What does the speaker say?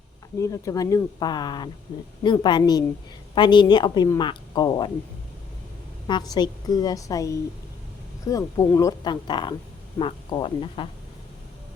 อันนี้เราจะมานึ่งปลานะนึ่งปลานิลปลานิลเนี่ยเอาไปหมักก่อน หมักใส่เกลือใส่ เครื่องปรุงรสต่างๆ หมักก่อนนะคะ